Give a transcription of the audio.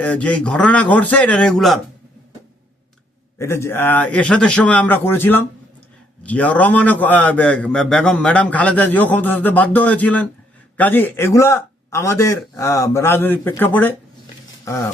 যেই ঘটনা ঘটছে এটা রেগুলার। এটা এরশাদের সময় আমরা করেছিলাম, জিয়াউর রহমান, বেগম ম্যাডাম খালেদা জিয়াও ক্ষমতা ছাড়তে বাধ্য হয়েছিলেন। কাজে এগুলা আমাদের রাজনৈতিক প্রেক্ষাপটে।